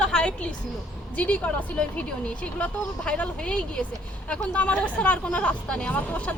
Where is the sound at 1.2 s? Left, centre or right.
Centre.